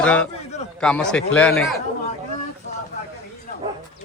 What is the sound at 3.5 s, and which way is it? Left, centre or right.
Speech, left.